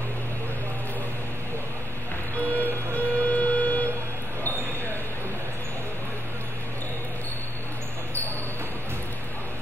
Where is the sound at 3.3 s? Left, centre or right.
Left.